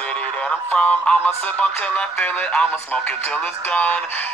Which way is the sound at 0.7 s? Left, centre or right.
Left.